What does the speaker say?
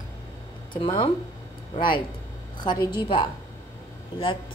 تمام؟ Right. خرجي بقى. لا.